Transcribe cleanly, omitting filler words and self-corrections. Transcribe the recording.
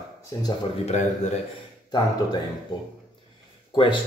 Senza farvi perdere tanto tempo. Questo.